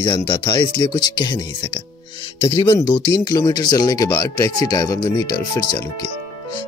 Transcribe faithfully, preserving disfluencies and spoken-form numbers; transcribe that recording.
जानता था, इसलिए कुछ कह नहीं सका। तकरीबन दो तीन किलोमीटर चलने के बाद टैक्सी ड्राइवर ने मीटर फिर चालू किया।